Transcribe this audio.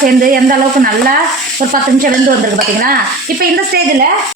சேர்ந்து எந்த அளவுக்கு நல்லா ஒரு 10 நிமிஷம் வெந்து வந்திருக்கு பார்த்தீங்களா. இப்போ இந்த ஸ்டேஜில்